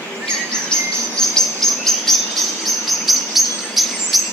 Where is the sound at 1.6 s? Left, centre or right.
Centre.